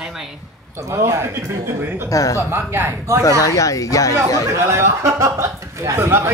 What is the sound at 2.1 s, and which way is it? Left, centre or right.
Speech, left.